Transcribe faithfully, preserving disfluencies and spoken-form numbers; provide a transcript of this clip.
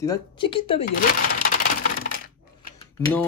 Chiquita de hielo. No.